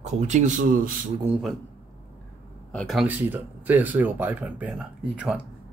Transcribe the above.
口径是10公分，康熙的，这也是有白粉边了，一串。